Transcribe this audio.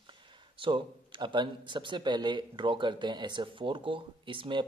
सो अपन सबसे पहले ड्रॉ करते हैं SF4 को। इसमें।